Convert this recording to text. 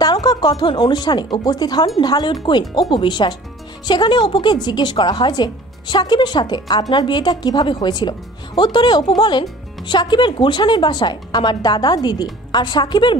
তারকা কথন অনুষ্ঠানে উপস্থিত হন ঢালিউড কুইন অপু বিশ্বাস। সেখানে অপুকে জিজ্ঞেস করা হয় যে সাকিবের সাথে আপনার বিয়েটা কিভাবে হয়েছিল। উত্তরে অপু বলেন, সাকিবের গুলশানের বাসায় আমার দাদা দিদি আর সাকিবের